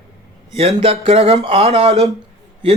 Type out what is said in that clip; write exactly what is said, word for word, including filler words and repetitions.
எந்த கிரகம் ஆனாலும்.